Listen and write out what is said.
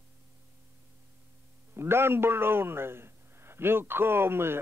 Don Baloney, you call me.